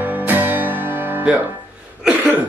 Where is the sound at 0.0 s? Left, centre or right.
Right.